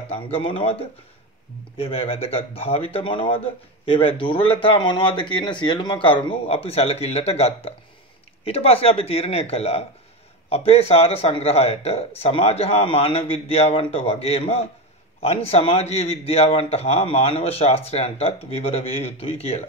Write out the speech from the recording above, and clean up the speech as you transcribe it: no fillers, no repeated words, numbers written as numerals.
අංග මොනවද? ඒවැ වැදගත් භාවිත මොනවද? ඒවැ දුර්වලතා මොනවද කියන සියලුම කරුණු අපි සැලකිල්ලට ගත්තා. ඊට පස්සේ අපි තීරණය කළා අපේ සාර සංග්‍රහයට සමාජ හා මානව විද්‍යාවන්ට වගේම අන් සමාජීය විද්‍යාවන්ට හා මානව ශාස්ත්‍රයන්ටත් විවර විය යුතුයි කියලා.